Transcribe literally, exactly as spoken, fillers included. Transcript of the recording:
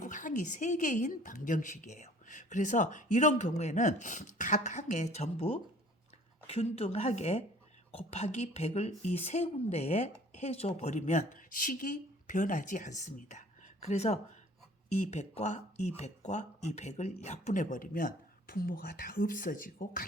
항이 세 개인 방정식이에요. 그래서 이런 경우에는 각 항에 전부 균등하게 곱하기 백을 이 세 군데에 해줘 버리면 식이 변하지 않습니다. 그래서 이 백과 이 백과 이 백을 약분해 버리면 분모가 다 없어지고.